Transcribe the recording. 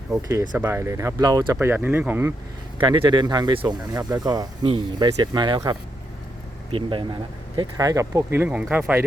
โอเค สบายเลยนะครับ เราจะประหยัดในเรื่องของการที่จะเดินทางไปส่งนะครับ แล้วก็นี่ใบเสร็จมาแล้วครับ ปริ้นใบมาแล้วคล้ายๆกับพวกในเรื่องของค่าไฟ